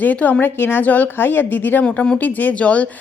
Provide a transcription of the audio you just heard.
যেহেতু আমরা কেনা জল খাই আর দিদিরা মোটামুটি যে জল